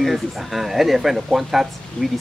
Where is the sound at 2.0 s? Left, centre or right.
Left.